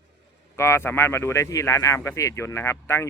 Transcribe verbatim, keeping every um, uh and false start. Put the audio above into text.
ก็สามารถมาดูได้ที่ร้านอาร์มเกษตรยนต์นะครับ ตั้ง